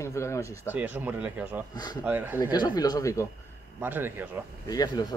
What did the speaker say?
Significa que no exista. Sí, eso es muy religioso. A ver, ¿Religioso o filosófico? Más religioso. Yo diría filosófico.